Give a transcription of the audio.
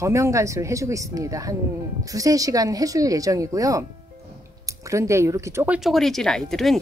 저면관수를 해주고 있습니다. 한 두세 시간 해줄 예정이고요. 그런데 이렇게 쪼글쪼글해진 아이들은